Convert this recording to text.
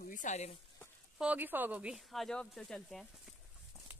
सारे में फॉग ही फॉग होगी। आ जाओ अब तो चलते हैं।